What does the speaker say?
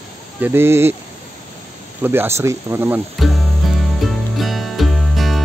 Jadi lebih asri teman-teman.